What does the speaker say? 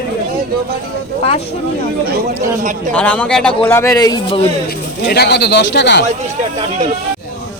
500 নিয়ে। আর আমাকে একটা গোলাপের এই, এটা কত? 10 টাকা।